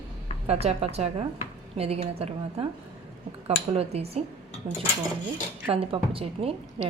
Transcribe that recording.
కచ్చాపచ్చాగా మెదిగిన తర్వాత ఒక కప్పులో తీసి ఉంచుకోవాలి. కందిపప్పు చట్నీ రెడీ.